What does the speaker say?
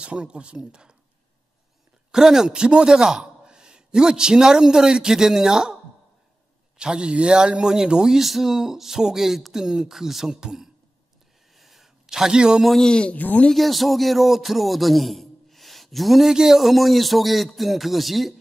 손을 꼽습니다. 그러면 디모데가 이거 지 나름대로 이렇게 됐느냐? 자기 외할머니 로이스 속에 있던 그 성품, 자기 어머니 유니게 속에로 들어오더니 유니게 어머니 속에 있던 그것이